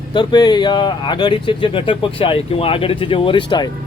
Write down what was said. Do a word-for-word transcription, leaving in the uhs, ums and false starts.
तर्फे या आघाडीचे जे घटक पक्ष आहे किंवा आघाडीचे जे वरिष्ठ आहे.